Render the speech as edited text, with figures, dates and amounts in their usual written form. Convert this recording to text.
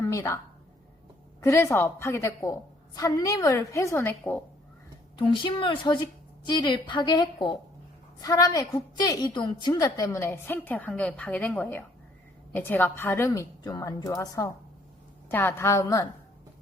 합니다. 그래서 파괴됐고 산림을 훼손했고 동식물 서식지를 파괴했고 사람의 국제 이동 증가 때문에 생태 환경이 파괴된 거예요. 네, 제가 발음이 좀 안 좋아서. 자, 다음은.